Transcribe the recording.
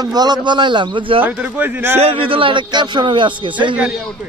বলদ বানাইলাম, বুঝছো? আমি তোরে কইছি না। সেলফি তোলা একটা ক্যাপশন হবে আজকে, সেলফি।